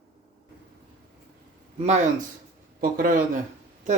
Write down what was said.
Mając pokrojone te